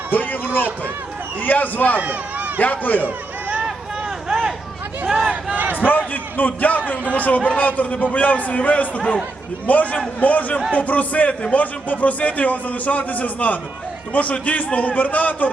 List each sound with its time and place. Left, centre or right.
0.1 s run: left
1.4 s a man's voice: left
2.0 s speech: right
2.6 s a man's voice: left
4.3 s a sound: centre
5.3 s battle cry: right
5.7 s a man's voice: left